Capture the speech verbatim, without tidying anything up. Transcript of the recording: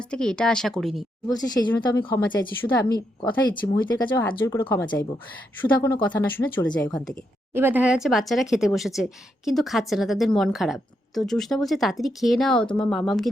থেকে এটা আশা করিনি। বলছে সেই জন্য তো আমি ক্ষমা চাইছি, শুধু আমি কথা দিচ্ছি মোহিতের কাছেও হাত জোর করে ক্ষমা চাইবো। সুধা কোনো কথা না শুনে চলে যায় ওখান থেকে। এবার দেখা যাচ্ছে বাচ্চারা খেতে বসেছে, কিন্তু খাচ্ছে না, তাদের মন খারাপ। তো জ্যোৎস্না বলছে তাড়াতাড়ি খেয়ে নাও, তোমার মামামকে।